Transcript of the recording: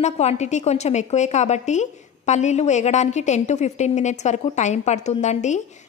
Quantity కొంచెం ఎక్కువే కాబట్టి పల్లీలు వేగడానికి 10 to 15 minutes వరకు టైం పడుతుందండి.